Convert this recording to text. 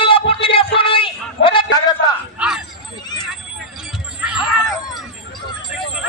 పూర్తి చేసుకున్నాయి. మొదటి జాగ్రత్త.